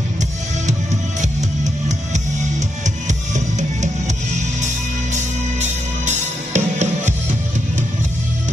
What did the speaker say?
(no speech)